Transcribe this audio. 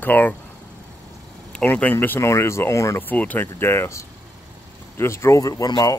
Car. Only thing missing on it is the owner and a full tank of gas. Just drove it. One of my